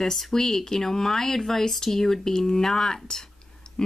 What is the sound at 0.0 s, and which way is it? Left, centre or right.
Speech, centre.